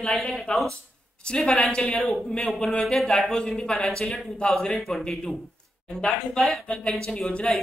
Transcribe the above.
9 lakh accounts पिछले financial year में open हुए थे, that was in the financial year 2022, and that is why Atal Pension Yojana.